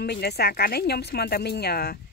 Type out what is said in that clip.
មីងដោយសារកាលនេះខ្ញុំស្មានតែមីង។